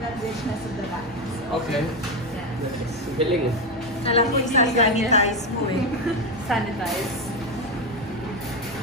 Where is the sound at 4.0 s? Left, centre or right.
Centre.